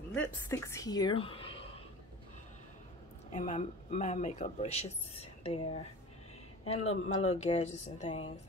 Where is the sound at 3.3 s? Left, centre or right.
Left.